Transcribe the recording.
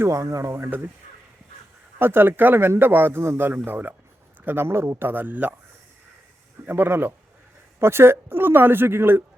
വാങ്ങുകയാണോ വേണ്ടത്? അത് തൽക്കാലം എന്റെ ഭാഗത്തുനിന്ന് എന്തായാലും ഉണ്ടാവില്ല. കാരണം നമ്മളെ റൂട്ട് അതല്ല, ഞാൻ പറഞ്ഞല്ലോ. പക്ഷേ നിങ്ങളൊന്ന് ആലോചിച്ച് നോക്കി, നിങ്ങൾ.